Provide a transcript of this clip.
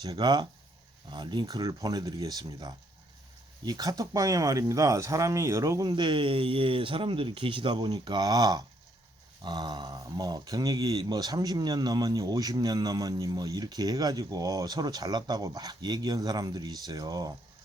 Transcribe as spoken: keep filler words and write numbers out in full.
제가 아, 링크를 보내드리겠습니다. 이 카톡방에 말입니다. 사람이 여러 군데에 사람들이 계시다 보니까 아, 뭐 경력이 뭐 삼십 년 넘었니 오십 년 넘었니 뭐 이렇게 해가지고 서로 잘났다고 막 얘기한 사람들이 있어요.